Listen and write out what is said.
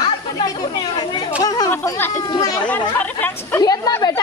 खेतमा भेटा।